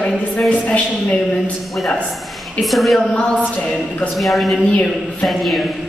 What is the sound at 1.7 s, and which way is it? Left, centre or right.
A woman's voice, centre.